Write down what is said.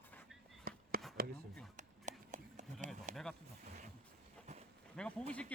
알겠습니다. 교정해줘. 내가 투수. 내가 보기 쉽게.